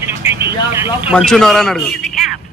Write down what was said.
మంచిగా ఉన్నారా అని అడుగు.